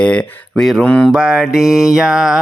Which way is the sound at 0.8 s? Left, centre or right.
Centre.